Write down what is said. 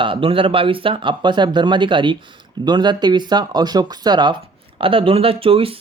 2022चा आप्पासाहेब धर्माधिकारी, 2023चा अशोक सराफ. आता 2024.